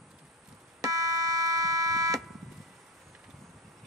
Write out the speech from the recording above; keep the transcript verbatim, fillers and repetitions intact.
(no speech)